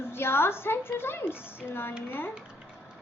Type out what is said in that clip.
Ya. Sen çözer misin anne?